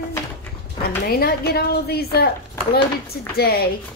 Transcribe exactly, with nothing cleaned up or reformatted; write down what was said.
I may not get all of these uploaded today.